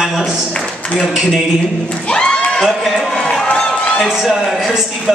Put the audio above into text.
Finalists. We have a Canadian. Okay. It's Christy.